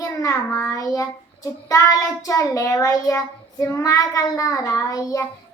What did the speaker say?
మావయ్య, చుట్టాలొచ్చా లేవయ్యా, సినిమాకెళ్దాం రావయ్యా.